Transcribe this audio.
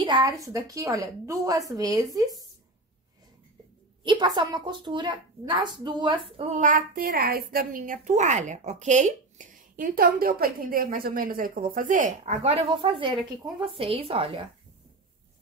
Virar isso daqui, olha, duas vezes e passar uma costura nas duas laterais da minha toalha, ok? Então, deu pra entender mais ou menos aí o que eu vou fazer? Agora, eu vou fazer aqui com vocês, olha.